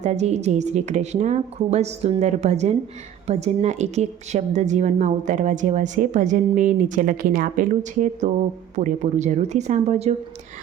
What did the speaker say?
માતાજી, જય શ્રી કૃષ્ણ. ખૂબ જ સુંદર ભજન. ભજનના એક એક શબ્દ જીવનમાં ઉતારવા જેવા છે. ભજન મેં નીચે લખીને આપેલું છે, તો પૂરેપૂરું જરૂરથી સાંભળજો.